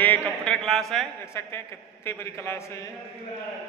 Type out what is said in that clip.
ये computer class है, देख सकते हैं कितनी बड़ी क्लास है ये।